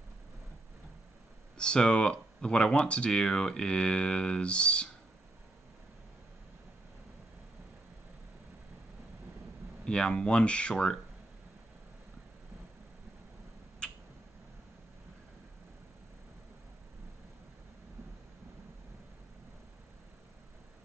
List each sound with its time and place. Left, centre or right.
1.6 s speech: centre
9.8 s speech: centre
13.8 s tick-tock: centre